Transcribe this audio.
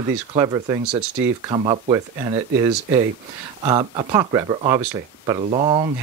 These clever things that Steve come up with, and it is a pot grabber, obviously, but a long